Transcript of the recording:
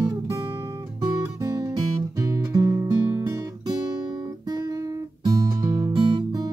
(no speech)